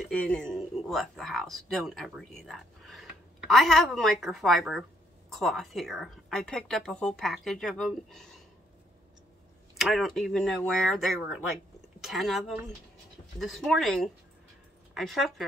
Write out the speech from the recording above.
In and left the house. Don't ever do that. I have a microfiber cloth here. I picked up a whole package of them. I don't even know where. They were like 10 of them. This morning, I checked.